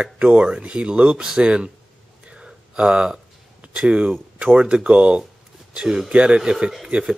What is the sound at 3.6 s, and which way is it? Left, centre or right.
Speech, right.